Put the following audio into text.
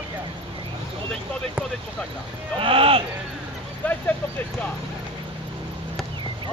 Podejdź, podejdź, podejdź, bo zagra. Dobrze. Daj tempo Grześka.